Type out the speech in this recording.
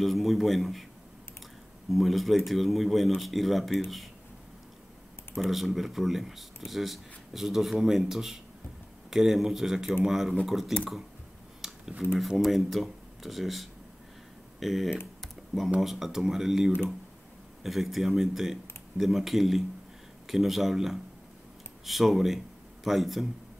Muy buenos, modelos predictivos muy buenos y rápidos para resolver problemas. Entonces, esos dos fomentos queremos. Entonces aquí vamos a dar uno cortico. El primer fomento, entonces vamos a tomar el libro efectivamente de McKinley, que nos habla sobre Python.